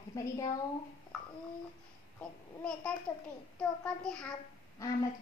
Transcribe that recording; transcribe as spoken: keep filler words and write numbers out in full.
Thế mẹ đi đâu? Mẹ, mẹ đang chuẩn bị cho con đi học. À mẹ.